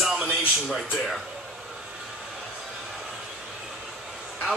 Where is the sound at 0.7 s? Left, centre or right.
Centre.